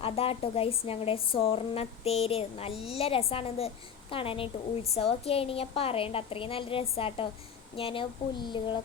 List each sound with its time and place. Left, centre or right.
0.0 s speech: left